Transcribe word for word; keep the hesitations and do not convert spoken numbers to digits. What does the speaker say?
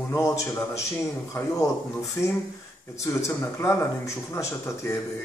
תמונות של אנשים, חיות, נופים, יצאו יוצא מן הכלל, אני משוכנע שאתה תהיה.